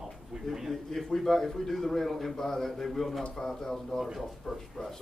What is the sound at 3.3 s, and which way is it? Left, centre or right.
Speech, centre.